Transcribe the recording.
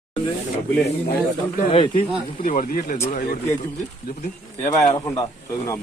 వాడు తీయట్లేదు. జిప్పుది. ఏబా అరకుండా.